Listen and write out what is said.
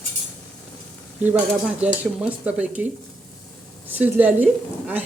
ही बघा भाजी अशी मस्तपैकी शिजलेली आहे.